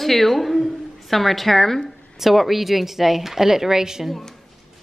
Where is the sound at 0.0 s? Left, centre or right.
Centre.